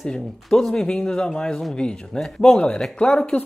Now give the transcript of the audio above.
Sejam todos bem-vindos a mais um vídeo, né? Bom, galera, é claro que os